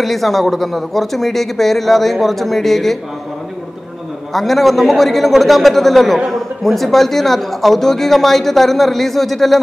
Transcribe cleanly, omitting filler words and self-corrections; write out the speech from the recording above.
റിലീസാണോ കൊടുക്കുന്നത്? കുറച്ച് മീഡിയയ്ക്ക് പേരില്ലാതെയും കുറച്ച് മീഡിയയ്ക്ക് അങ്ങനെ നമുക്കൊരിക്കലും കൊടുക്കാൻ പറ്റത്തില്ലല്ലോ. മുനിസിപ്പാലിറ്റി ഔദ്യോഗികമായിട്ട് തരുന്ന റിലീസ് വെച്ചിട്ടല്ലേ.